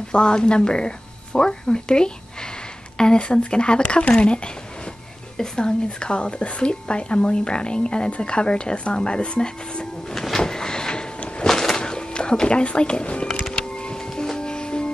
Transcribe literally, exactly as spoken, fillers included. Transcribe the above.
Vlog number four or three, and this one's gonna have a cover in it. This song is called Asleep by Emily Browning, and it's a cover to a song by The Smiths. Hope you guys like it.